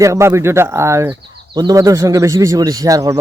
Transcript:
দেখবা ভিডিওটা আর বন্ধু বান্ধবের সঙ্গে বেশি বেশি করে শেয়ার করবা।